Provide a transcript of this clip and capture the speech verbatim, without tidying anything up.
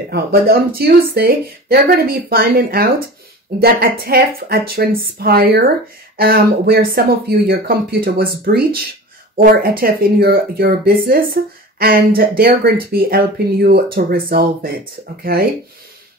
Out. But on Tuesday, they're going to be finding out that a theft had transpired, um, where some of you, your computer was breached, or a theft in your, your business, and they're going to be helping you to resolve it, okay?